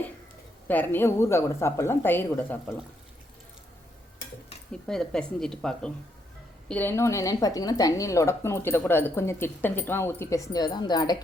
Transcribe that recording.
பெரணியை ஊறுகாய் கூட சாப்பிட்லாம், தயிர் கூட சாப்பிட்லாம். இப்போ இதை பிசைஞ்சிட்டு பார்க்கலாம். இதில் இன்னொன்று என்னென்னு பார்த்தீங்கன்னா, தண்ணி லொடக்குன்னு ஊற்றிடக்கூடாது. கொஞ்சம் திட்டம் திட்டமாக ஊற்றி பிசைஞ்சால் தான் அந்த அடைக்கி.